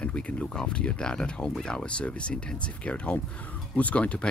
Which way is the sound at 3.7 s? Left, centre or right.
Left.